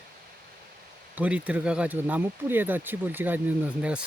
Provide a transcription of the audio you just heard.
벌이 들어가 가지고 나무 뿌리에다 집을 지어 있는 것은 내가.